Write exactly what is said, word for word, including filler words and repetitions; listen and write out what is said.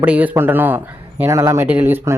எப்படி யூஸ் பண்ணணும், என்னென்னலாம் மெட்டீரியல் யூஸ் பண்ண.